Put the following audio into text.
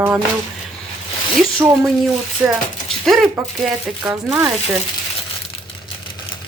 І що мені оце? 4 пакетика, знаєте.